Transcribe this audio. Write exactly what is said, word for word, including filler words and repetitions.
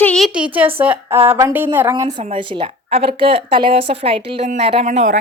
പക്ഷേ ഈ ടീച്ചേഴ്സ് വണ്ടിയിൽ നിന്ന് ഇറങ്ങാൻ സമ്മതിച്ചില്ല. അവർക്ക് തലേദിവസം ഫ്ലൈറ്റിൽ നിന്ന് നേരാവണ്ണം.